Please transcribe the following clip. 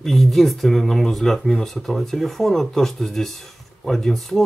Единственный, на мой взгляд, минус этого телефона, то, что здесь один слот.